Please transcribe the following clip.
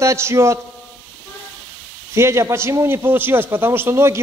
Отсчет. Федя, почему не получилось? Потому что ноги